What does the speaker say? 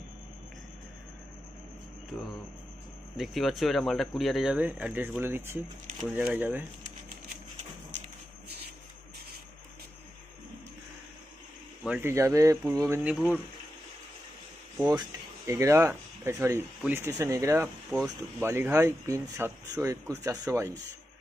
তো দেখতেই পাচ্ছ, এটা মালটা কুরিয়ারে যাবে। অ্যাড্রেস বলে দিচ্ছি কোন জায়গায় যাবে। মালটি যাবে Purba Medinipur, post Egra, sorry police station Egra, post Balighai, pin 721422।